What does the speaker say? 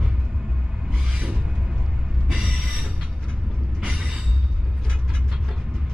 (no speech)